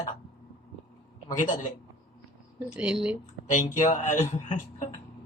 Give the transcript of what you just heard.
Makita dili. Really? Thank you, Albert.